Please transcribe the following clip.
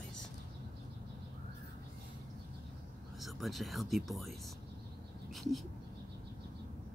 There's a bunch of healthy boys.